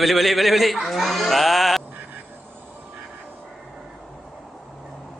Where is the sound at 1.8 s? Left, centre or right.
Right.